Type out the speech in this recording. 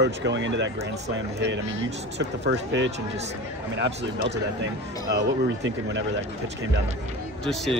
Going into that grand slam hit, I mean, you just took the first pitch and just, I mean, absolutely belted that thing. What were you thinking whenever that pitch came down? Just